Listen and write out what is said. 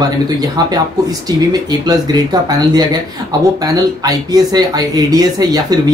बारे में। तो यहाँ पे आपको इस टीवी में A+ grade का पैनल दिया गया है। अब वो पैनल IPS है, ADS है या फिर।